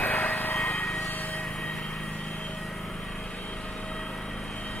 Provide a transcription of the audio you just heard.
(no speech)